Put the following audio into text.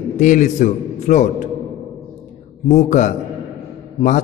ತೇಲಿಸು, float. ಮೂಕ.